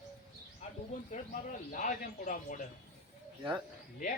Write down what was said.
આ ડૂબો તરત મારો લાળ કેમ પડવા મોડે? લે.